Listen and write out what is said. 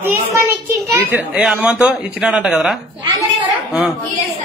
ఏ హనుమంతు ఇచ్చినాడంట కదరా?